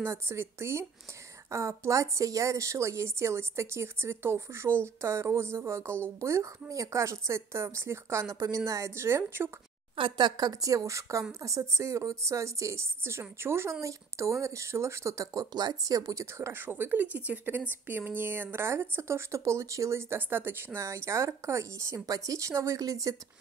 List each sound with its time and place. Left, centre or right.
0.0 s a woman's voice: right
9.9 s a woman's voice: right